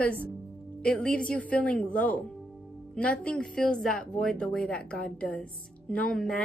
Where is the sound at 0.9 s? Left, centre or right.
Centre.